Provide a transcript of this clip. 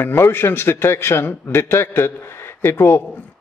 When motion's detected, it will